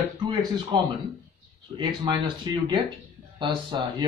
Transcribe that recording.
2x is common, so x minus 3 you get, plus here.